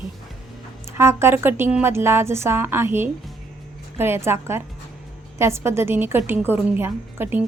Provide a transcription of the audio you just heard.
हा आकार कटिंगमधला जसा आहे गळ्याचा आकार त्याच पद्धतीने कटिंग करून घ्या. कटिंग.